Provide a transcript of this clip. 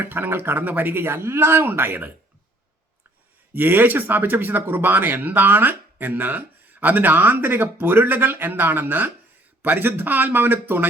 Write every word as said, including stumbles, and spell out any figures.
അനുഷ്ഠാനങ്ങൾ കടന്നു വരികയല്ല ഉണ്ടായത്. യേശു സ്ഥാപിച്ച വിശുദ്ധ കുർബാന എന്താണ് എന്ന്, അതിന്റെ ആന്തരിക പൊരുളുകൾ എന്താണെന്ന് പരിശുദ്ധാത്മാവിന് തുണ.